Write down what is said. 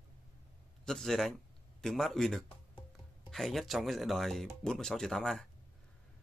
Rất dễ đánh, tiếng bát uy lực, hay nhất trong cái đời 46-8A.